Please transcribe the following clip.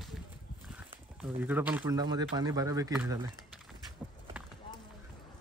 इकडं पण कुंडामध्ये पाणी बऱ्यापैकी हे झालंय.